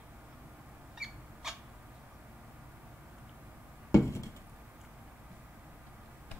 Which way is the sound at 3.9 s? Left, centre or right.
Left.